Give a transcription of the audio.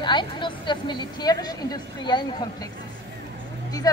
Einfluss des militärisch-industriellen Komplexes. Dieser